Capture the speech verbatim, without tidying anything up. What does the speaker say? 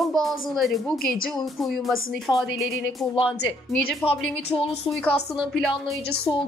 Bazıları bu gece uyku uyumasın ifadelerini kullandı. Necip Hablemitoğlu suikastının planlayıcısı olduğu